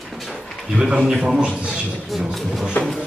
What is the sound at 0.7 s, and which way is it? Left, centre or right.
Speech, right.